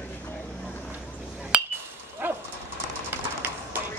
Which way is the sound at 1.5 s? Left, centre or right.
Centre.